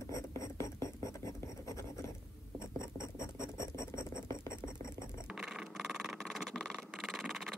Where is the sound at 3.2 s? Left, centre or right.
Centre.